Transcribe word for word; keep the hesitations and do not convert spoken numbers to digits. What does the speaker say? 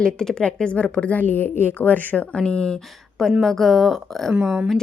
त्याची प्रॅक्टिस भरपूर झाली आहे एक वर्ष आणि पण मग म्हणजे.